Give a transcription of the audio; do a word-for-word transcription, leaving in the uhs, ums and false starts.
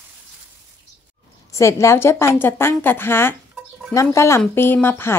เสร็จแล้วเจ๊ปันจะตั้งกระทะ นำกะหล่ำปีมาผัด